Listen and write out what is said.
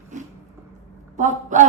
Bax,